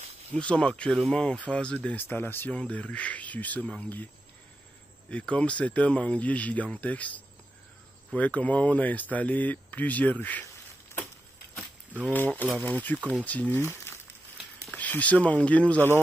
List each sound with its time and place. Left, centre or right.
0.3 s speech: centre
2.0 s speech: left
5.1 s speech: centre
12.1 s speech: left
14.8 s speech: centre